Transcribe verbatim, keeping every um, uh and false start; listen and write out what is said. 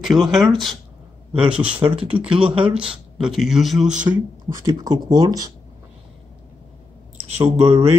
Kilohertz versus thirty-two kilohertz that you usually see with typical quartz. So by